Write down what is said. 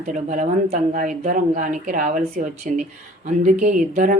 అతడు బలవంతంగా యుద్ధరంగానికి రావలసి వచ్చింది. అందుకే.